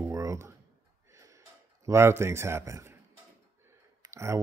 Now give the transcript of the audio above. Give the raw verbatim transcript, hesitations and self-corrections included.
World. A lot of things happen. I